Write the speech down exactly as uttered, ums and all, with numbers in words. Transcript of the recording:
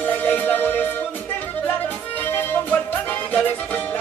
Y hay labores contempladas, me pongo al tanto y ya después.